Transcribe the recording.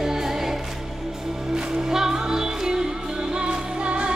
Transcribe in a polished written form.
Calling you to come outside.